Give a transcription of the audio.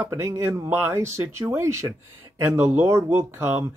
Happening in my situation? And the Lord will come.